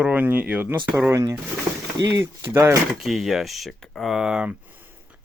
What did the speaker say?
І односторонні. І кидаю в такий ящик. А